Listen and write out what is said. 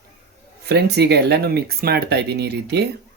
Friends, ಈಗ ಎಲ್ಲನೂ mix ಮಾಡ್ತಾ ಇದ್ದೀನಿ ಈ ರೀತಿ.